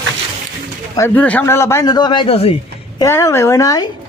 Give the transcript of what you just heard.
Pipe দূরে সামনে এলা বাইন্দে দেওয়া আমি আইতাছি। এ আইনাল ভাই ওই নাই।